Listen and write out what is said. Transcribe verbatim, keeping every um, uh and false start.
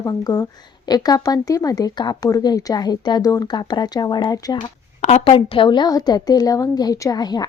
लवंग, एका पंतीमध्ये कापूर घ्यायचे आहे. त्या दोन कापराच्या वडाच्या आपण ठेवल्या होत्या ते लवंग घ्यायचे आहे.